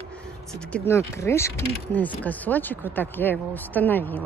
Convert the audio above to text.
С откидной крышкой, наискосочек. Вот так я его установила.